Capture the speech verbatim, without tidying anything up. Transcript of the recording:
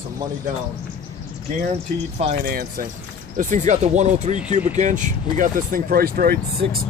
Some money down. Guaranteed financing. This thing's got the one oh three cubic inch. We got this thing priced right, six.